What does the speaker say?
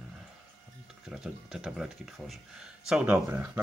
która te tabletki tworzy. Są dobre.